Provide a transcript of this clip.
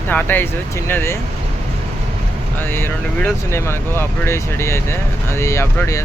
టాటా ఏస్ చిన్నది. అది 2 వీడియోస్ ఉన్నాయి మనకు అప్లోడ్ చేసేటి అయితే, అది అప్లోడ్.